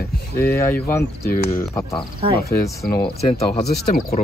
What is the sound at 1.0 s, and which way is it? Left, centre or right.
Speech, left.